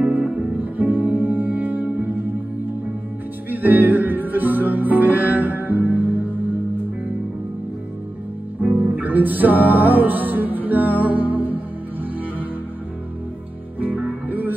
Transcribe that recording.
Could you be there for something? And it's all sick now. It was.